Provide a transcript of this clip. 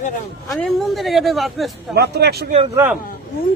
আমি মন্দিরে গেটে ভাত বেচতাম। মাত্র 100 গ্রাম।